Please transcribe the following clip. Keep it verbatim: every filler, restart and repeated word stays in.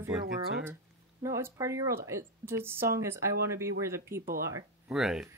Of your world? Blankets are? No, it's part of your world. It, the song is I Want to Be Where the People Are. Right.